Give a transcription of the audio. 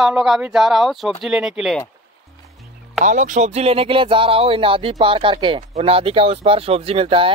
हम लोग अभी जा रहा हूँ सब्जी लेने के लिए। हम लोग सब्जी लेने के लिए जा रहा हूँ नदी पार करके, और नदी का उस पार सब्जी मिलता है।